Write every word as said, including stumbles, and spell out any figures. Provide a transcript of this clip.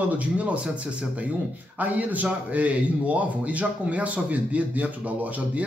Ano de mil novecentos e sessenta e um, aí eles já é, inovam e já começam a vender dentro da loja deles.